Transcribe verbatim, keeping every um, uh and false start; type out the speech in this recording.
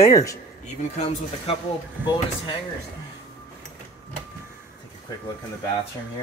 Hangers. Even comes with a couple bonus hangers. Take a quick look in the bathroom here.